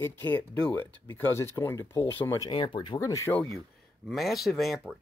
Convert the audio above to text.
It can't do it because it's going to pull so much amperage. We're going to show you massive amperage.